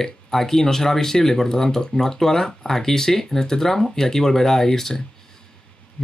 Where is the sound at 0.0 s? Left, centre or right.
Centre.